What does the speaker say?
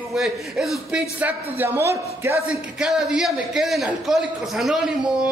Güey. Esos pinches actos de amor que hacen que cada día me queden Alcohólicos Anónimos.